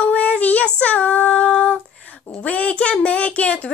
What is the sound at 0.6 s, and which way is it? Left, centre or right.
Child singing, left.